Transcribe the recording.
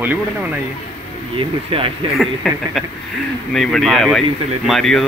Hollywood ने बनाई है? ये मुझे आइडिया नहीं है। नहीं, बढ़िया है भाई। मारियो।